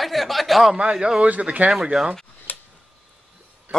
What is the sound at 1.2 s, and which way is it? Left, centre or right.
Speech, right.